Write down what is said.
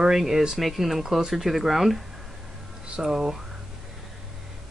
Is making them closer to the ground. So.